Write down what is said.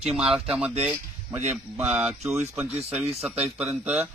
पश्चिम महाराष्ट्रामध्ये म्हणजे 24, 25, 26, 27 पर्यंत.